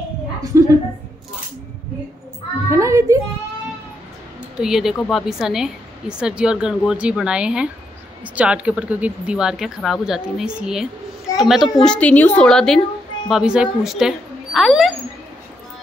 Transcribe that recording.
है ना रिद्धि? तो ये देखो भाभी सा ने ईसर जी और गणगौर जी बनाए हैं इस चार्ट के ऊपर, क्योंकि दीवार क्या ख़राब हो जाती है ना इसलिए। तो मैं तो पूछती नहीं हूँ 16 दिन, भाभी साहब पूछते हैं। अल।